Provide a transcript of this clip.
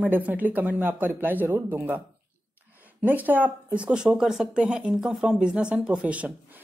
मैं definitely comment में आपका रिप्लाई जरूर दूंगा। नेक्स्ट है, आप इसको शो कर सकते हैं income from business and profession.